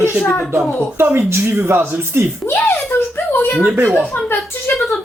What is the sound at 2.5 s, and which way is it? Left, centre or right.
Speech, left.